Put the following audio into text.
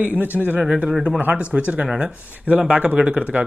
இன்னும் சின்ன சின்ன ரெண்டு மூணு ஹார்ட் டிஸ்க் வச்சிருக்கேன் நான், இதெல்லாம் பேக்கப் எடுக்கிறதுக்காக.